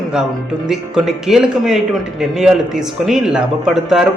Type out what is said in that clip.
ఉంటుంది. కొన్ని కీలకమైనటువంటి నిర్ణయాలు తీసుకుని లాభపడతారు.